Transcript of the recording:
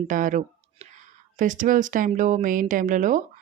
ఉంటారు. ఫెస్టివల్స్ టైంలో, మెయిన్ టైంలలో.